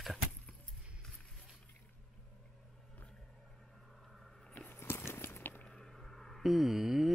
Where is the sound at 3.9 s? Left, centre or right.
Centre.